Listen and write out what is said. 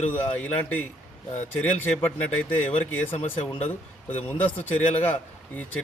ఇలాంటి చర్యలు చేపట్టినట్టయితే ఎవరికి ఏ సమస్య ఉండదు. కొద్దిగా ముందస్తు చర్యలుగా ఈ చెట్టు.